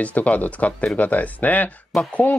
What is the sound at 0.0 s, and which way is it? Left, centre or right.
Speech, left.